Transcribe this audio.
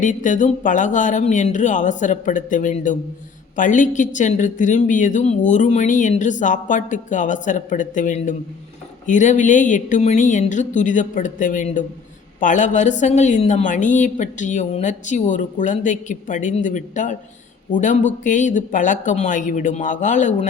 வெடித்ததும் பலகாரம் என்று அவசரப்படுத்த வேண்டும். பள்ளிக்குச் சென்று திரும்பியதும் 1 மணி என்று சாப்பாட்டுக்கு அவசரப்படுத்த வேண்டும். இரவிலே 8 மணி என்று துரிதப்படுத்த வேண்டும். பல வருஷங்கள் இந்த மணியைப் பற்றிய உணர்ச்சி ஒரு குழந்தைக்கு படிந்துவிட்டால் உடம்புக்கே இது பழக்கமாகிவிடும். அகால.